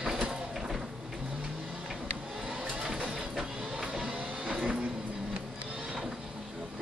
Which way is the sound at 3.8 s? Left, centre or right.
Right.